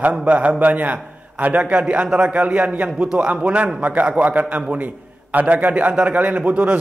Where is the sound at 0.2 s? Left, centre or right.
Right.